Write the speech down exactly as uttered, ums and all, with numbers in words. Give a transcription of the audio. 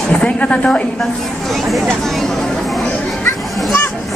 にせん型と言います。